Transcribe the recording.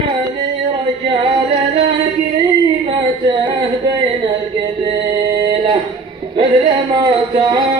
علي رجال له قيمته بين القبيلة، مثل ما كان.